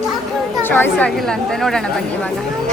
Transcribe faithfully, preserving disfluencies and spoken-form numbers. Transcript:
Choice ಆಗಿಲ್ಲ ಅಂತ ನೋಡೋಣ ಬನ್ನಿ ಇವಾಗ.